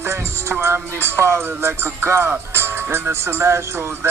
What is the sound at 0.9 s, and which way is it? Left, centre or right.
Speech, right.